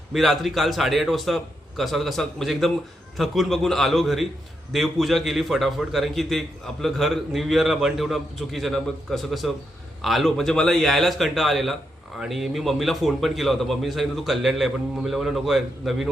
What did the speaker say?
मी रात्री काल 8:30 वाजता कसा कसा म्हणजे एकदम थकून बघून आलो घरी, देवपूजा केली फटाफट, कारण की ते आपलं घर न्यू इयरला बंद ठेवणं चुकीचं ना. मग कसं कसं आलो, म्हणजे मला यायलाच कंटाळा आलेला. आणि मी मम्मीला फोन पण केला होता. मम्मीने सांगितलं तू कल्याणला आहे, पण मी मम्मीला बोललो नको आहे, नवीन.